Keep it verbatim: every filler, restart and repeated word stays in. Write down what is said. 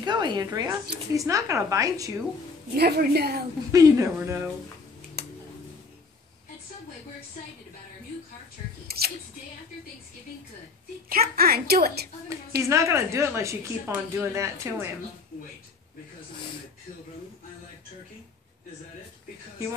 Go, Andrea. He's not gonna bite you. You never know. You never know. At Subway, we're excited about our new carved turkey. It's day after Thanksgiving good. Come on, do it. He's not gonna do it unless you keep on doing that to him. Wait, because I am a pilgrim, I like turkey? Is that it? Because He